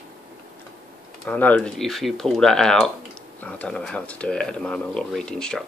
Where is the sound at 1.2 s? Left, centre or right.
Centre.